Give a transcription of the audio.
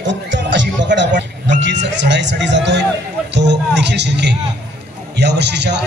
उत्तम अशी पकड आपण नक्कीच चढाईसाठी जातोय तो निखिल शिर्के या वर्षीच्या.